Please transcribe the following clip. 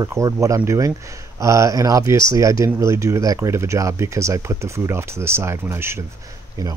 Record what I'm doing. And obviously I didn't really do that great of a job because I put the food off to the side when I should have,